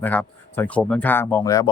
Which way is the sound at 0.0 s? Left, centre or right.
Centre.